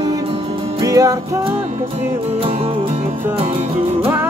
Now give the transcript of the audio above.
Biarkan kasih lembutmu sentuh.